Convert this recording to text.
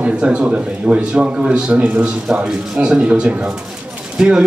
给在座的每一位，希望各位蛇年都行大运，身体都健康。第二个。